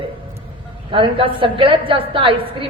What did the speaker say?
कारण का सगळ्यात जास्त आईस्क्रीम.